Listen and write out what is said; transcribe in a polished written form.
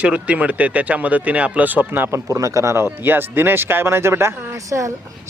शिष्यवृत्ती मिळते, त्याच्या मदतीने आपलं स्वप्न आपण पूर्ण करणार आहोत. यस दिनेश, काय बनायचं बेटा? सर.